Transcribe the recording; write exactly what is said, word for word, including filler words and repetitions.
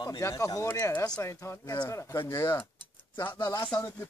Yeah, có hô nè, that's why thon cái chỗ là. Cái nhớ à. That last time.